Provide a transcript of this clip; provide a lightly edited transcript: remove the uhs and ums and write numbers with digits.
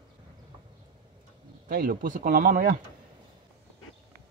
Ok, lo puse con la mano ya.